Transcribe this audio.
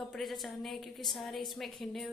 कपड़े जचाने हैं क्योंकि सारे इसमें खिंडे।